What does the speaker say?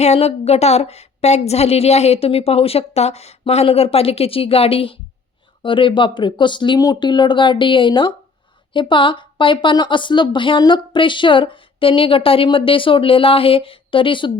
भयानक गटार पॅक झालेली आहे. तुम्ही पाहू शकता महानगरपालिकेची गाडी. अरे बापरे, कसली मोठी लड गाडी आहे ना. हे पहा, पाईपानं असलं भयानक प्रेशर त्यांनी गटारीमध्ये सोडलेलं आहे, तरी सुद्धा.